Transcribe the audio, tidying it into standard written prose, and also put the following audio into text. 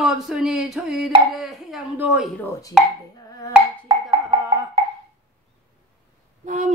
없으니 저희들의 해양도 이루어지리다.